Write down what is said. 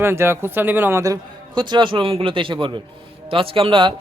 যারা খুচরা নেবেন আমাদের খুচরা শোরুমগুলোতে এসে পড়বেন। তো আজকে আমরা